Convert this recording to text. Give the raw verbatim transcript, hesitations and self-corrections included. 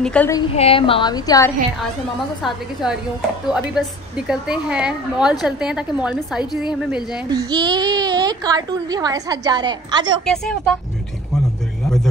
निकल रही है, मामा भी तैयार हैं। आज मैं मामा को साथ लेके जा रही हूँ। तो अभी बस निकलते हैं, मॉल चलते हैं ताकि मॉल में सारी चीज़ें हमें मिल जाएं। ये कार्टून भी हमारे साथ जा रहा है, आ जाओ। कैसे हैं पापा? मैं ठीक हूँ अल्हम्दुलिल्लाह।